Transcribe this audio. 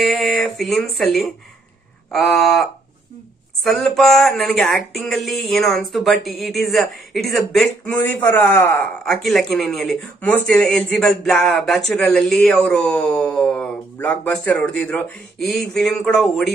Films ಅಲ್ಲಿ ಸ್ವಲ್ಪ ನನಗೆ ಆಕ್ಟಿಂಗ್ ಅಲ್ಲಿ ಏನೋ ಅನ್ಸ್ತು, but it is a best movie for Akhil ಅಕ್ಕಿನೇನಿಯಲ್ಲಿ. Most eligible bachelor ಅಲ್ಲಿ ಅವರು ಬ್ಲಾಕ್ ಬಸ್ಟರ್ ಹೊಡೆದಿದ್ರು. ಈ ಫಿಲಿಂ ಕೂಡ.